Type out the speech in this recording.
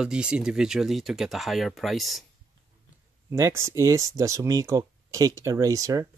These individually to get a higher price. Next is the Sumikko Cake Eraser.